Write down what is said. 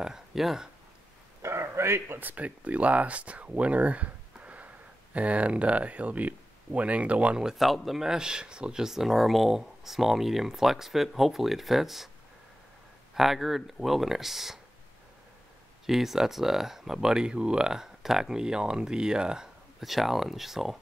Yeah. All right, let's pick the last winner, and he'll be winning the one without the mesh, so just the normal small medium FlexFit. Hopefully it fits. Haggard Wilderness. Jeez, that's my buddy who attacked me on the challenge, so.